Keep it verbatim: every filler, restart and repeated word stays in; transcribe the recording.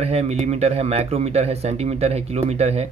है, मिलीमीटर है, माइक्रोमीटर है, सेंटीमीटर है, किलोमीटर है।